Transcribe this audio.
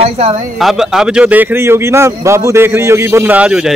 अब जो देख रही होगी ना, बाबू देख रही होगी, वो नाराज हो जाएगी।